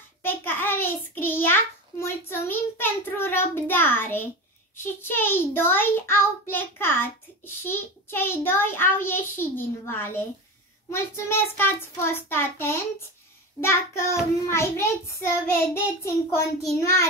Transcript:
pe care scria: "Mulțumim pentru răbdare." Și cei doi au plecat și cei doi au ieșit din vale. Mulțumesc că ați fost atenți. Dacă mai vreți să vedeți în continuare.